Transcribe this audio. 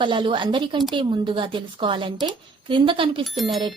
ఫలాలు అందరికంటే ముందుగా తెలుసుకోవాలంటే క్రింద కనిపిస్తున్న రెడ్